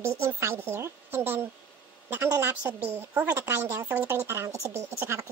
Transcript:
Be inside here, and then the underlap should be over the triangle, so when you turn it around, it should have a